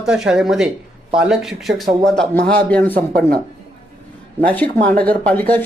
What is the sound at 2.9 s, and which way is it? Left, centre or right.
Speech, right.